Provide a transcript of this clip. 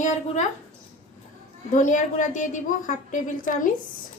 ধনিয়ার গুঁড়া দিয়ে দিব হাফ টেবিল চামচ।